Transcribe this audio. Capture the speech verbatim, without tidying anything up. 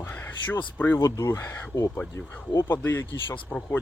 Що з приводу опадів? Опади, які зараз проходять.